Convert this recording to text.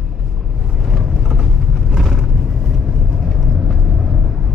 (no speech)